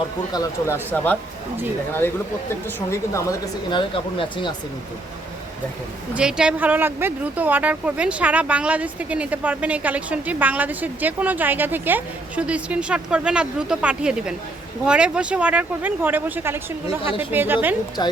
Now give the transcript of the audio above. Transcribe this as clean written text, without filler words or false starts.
ভরপুর কালার চলে আসছে আবার। দেখেন, আর এগুলো প্রত্যেকটার সঙ্গে কিন্তু আমাদের কাছে এনারের কাপড় ম্যাচিং আছে কিন্তু। দেখেন, যেটাই ভালো লাগবে দ্রুত অর্ডার করবেন। সারা বাংলাদেশ থেকে নিতে পারবেন এই কালেকশনটি। বাংলাদেশের যে কোনো জায়গা থেকে শুধু স্ক্রিনশট করবেন আর দ্রুত পাঠিয়ে দিবেন। ঘরে বসে অর্ডার করবেন, ঘরে বসে কালেকশনগুলো হাতে পেয়ে যাবেন। খুব।